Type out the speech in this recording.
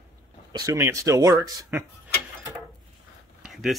Assuming it still works. This